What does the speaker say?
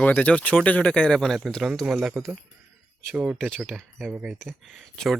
बघा, त्याच्यावर छोट्या छोट्या कैऱ्या पण आहेत मित्रांनो, तुम्हाला दाखवतो. छोट्या छोट्या, हे बघा इथे छोट्या.